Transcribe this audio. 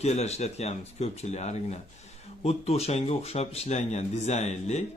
Turkiyalar ishlatganmiz ko'pchilik original. Xuddi o'shanga o'xshab ishlangan dizaynli.